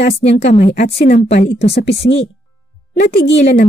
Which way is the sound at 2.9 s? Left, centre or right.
Left.